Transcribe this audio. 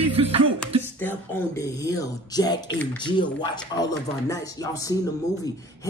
Step on the hill, Jack and Jill, watch all of our nights. Y'all seen the movie?